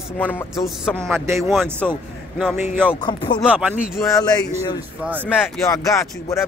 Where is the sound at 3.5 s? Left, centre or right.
Centre.